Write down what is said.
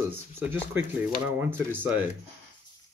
So just quickly, what I wanted to say.